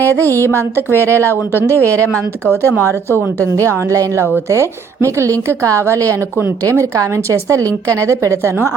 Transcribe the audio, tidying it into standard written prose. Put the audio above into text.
అనేది ఈ మంత్కి వేరేలా ఉంటుంది, వేరే మంత్కి అయితే మారుతూ ఉంటుంది. ఆన్లైన్లో అయితే మీకు లింక్ కావాలి అనుకుంటే మీరు కామెంట్ చేస్తే లింక్ అనేది పెడతాను.